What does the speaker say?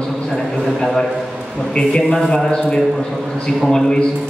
Nosotros en la cruz del Calvario. Porque ¿quién más va a dar su vida por nosotros así como Él lo hizo?